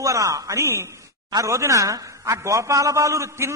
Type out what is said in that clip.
అని ఆ రోజున ఆ గోపాల బాలురు తిన్న.